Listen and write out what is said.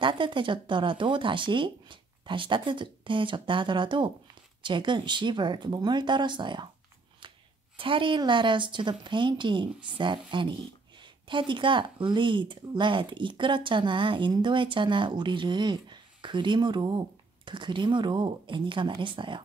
따뜻해졌더라도 다시 따뜻해졌다 하더라도 잭은 shivered, 몸을 떨었어요. Teddy led us to the painting, said Annie. 테디가 lead, led, 이끌었잖아, 인도했잖아, 우리를 그림으로, 그 그림으로 애니가 말했어요.